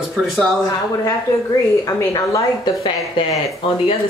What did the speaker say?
It's pretty solid. I would have to agree. I mean, I like the fact that on the other